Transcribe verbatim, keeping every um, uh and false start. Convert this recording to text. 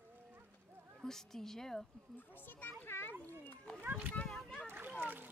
Hustý, že jo? Už je tam hází.